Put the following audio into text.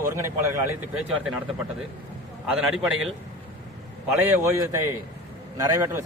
ஒருங்கிணைப்பாளர்கள் அழைத்து பேச்சுவார்த்தை நடத்தப்பட்டது. அதன் அடிப்படையில் பழைய ஓய்வூதியத்தை நிறைவேற்ற.